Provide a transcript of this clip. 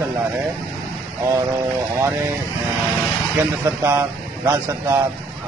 चल रहा है और हमारे केंद्र सरकार, राज्य सरकार।